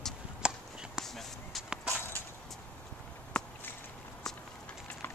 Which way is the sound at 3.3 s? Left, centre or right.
Centre.